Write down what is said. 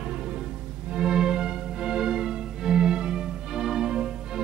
(no speech)